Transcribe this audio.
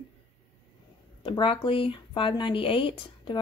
The broccoli, $5.98.